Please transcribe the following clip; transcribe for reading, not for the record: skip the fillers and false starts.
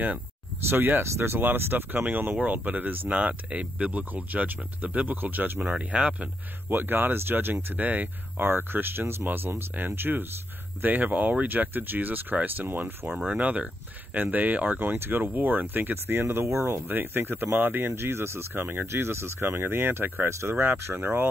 So yes, there's a lot of stuff coming on the world, but it is not a biblical judgment. The biblical judgment already happened. What God is judging today are Christians, Muslims, and Jews. They have all rejected Jesus Christ in one form or another. And they are going to go to war and think it's the end of the world. They think that the Mahdi and Jesus is coming, or Jesus is coming, or the Antichrist, or the rapture, and they're all